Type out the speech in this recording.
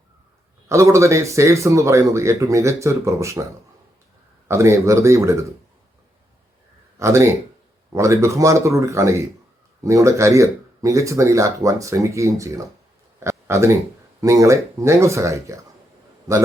അതുകൊണ്ട് തന്നെ സെയിൽസ് എന്ന് പറയുന്നത് ഏറ്റവും മികച്ച ഒരു പ്രൊഫഷനാണ്. അതിനെ വെറുതെ വിടരുത്. അതിനെ വളരെ ബഹുമാനത്തോടുകൂടി കാണുകയും നിങ്ങളുടെ കരിയർ മികച്ച നിലയിലാക്കുവാൻ ശ്രമിക്കുകയും ചെയ്യണം. അതിന് നിങ്ങളെ ഞങ്ങൾ സഹായിക്കാം.